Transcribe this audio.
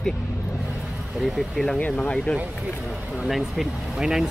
350 lang yan mga idol. 9 speed. May 9.